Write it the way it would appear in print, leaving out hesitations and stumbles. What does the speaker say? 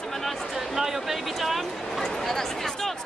Somewhere nice to lie your baby down. If it starts